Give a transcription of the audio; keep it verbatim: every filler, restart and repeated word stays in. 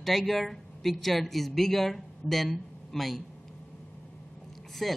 Tiger picture is bigger than my cell.